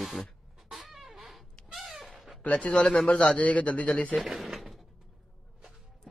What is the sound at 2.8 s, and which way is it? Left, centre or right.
Speech, centre.